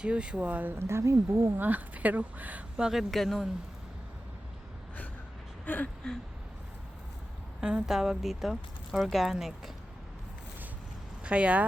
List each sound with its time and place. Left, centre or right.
0.0 s speech: centre; by 1.5 s right
1.5 s speech: right; by 3.5 s centre
5.6 s gasp: centre
7.6 s speech: centre
11.2 s speech: centre